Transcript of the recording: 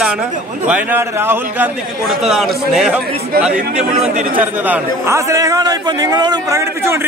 വയനാട് രാഹുൽ ഗാന്ധിക്ക് കൊടുത്തതാണ് സ്നേഹം. അത് ഇന്ത്യ മുഴുവൻ തിരിച്ചറിഞ്ഞതാണ്. ആ സ്നേഹമാണോ ഇപ്പൊ നിങ്ങളോടും പ്രകടിപ്പിച്ചുകൊണ്ടിരിക്കുന്നത്?